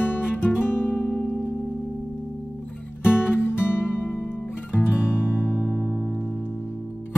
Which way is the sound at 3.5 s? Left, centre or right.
Left.